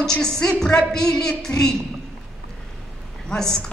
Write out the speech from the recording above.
Часы пробили 3. Москва.